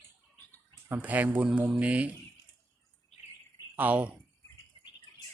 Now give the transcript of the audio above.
กำแพงบุญมุมนี้ เอา